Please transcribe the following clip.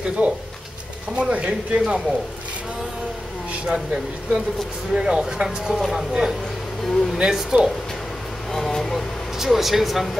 けど、浜の変形がもう知らんで、いつなんでも崩れがわからんってことなんで、熱ともう一応1300。